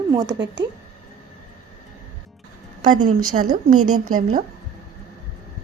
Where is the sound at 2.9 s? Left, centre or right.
Right.